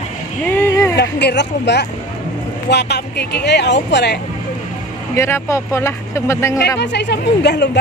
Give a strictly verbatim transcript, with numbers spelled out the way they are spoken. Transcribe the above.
Lah ngerok lho, Mbak. Wakam kiki eh apa rek? Ya ora apa-apa lah, sing penting ora. Kayak saya iso munggah lho, Mbak.